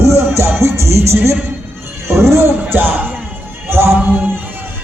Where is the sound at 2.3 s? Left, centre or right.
Right.